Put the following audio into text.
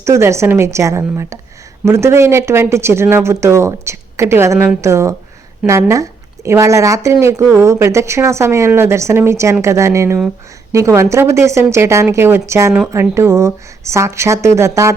దర్శనమిచ్చారనమాట. మృదువైనటువంటి చిరునవ్వుతో, చక్కటి వదనంతో, నాన్న ఇవాళ రాత్రి నీకు ప్రదక్షిణ సమయంలో దర్శనమిచ్చాను కదా, నేను నీకు మంత్రోపదేశం చేయడానికే వచ్చాను అంటూ సాక్షాత్తు.